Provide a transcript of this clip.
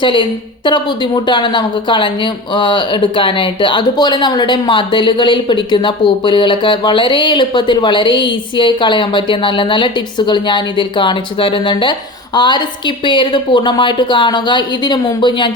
എത്ര ബുദ്ധിമുട്ടാണ് നമുക്ക് കളഞ്ഞ് എടുക്കാനായിട്ട്. അതുപോലെ നമ്മളുടെ മതിലുകളിൽ പിടിക്കുന്ന പൂപ്പലുകളൊക്കെ വളരെ എളുപ്പത്തിൽ വളരെ ഈസിയായി കളയാൻ പറ്റിയ നല്ല നല്ല ടിപ്സുകൾ ഞാൻ ഇതിൽ കാണിച്ചു തരുന്നുണ്ട്. ആരും സ്കിപ്പ് ചെയ്യരുത്, പൂർണ്ണമായിട്ട് കാണുക. ഇതിനു മുമ്പ് ഞാൻ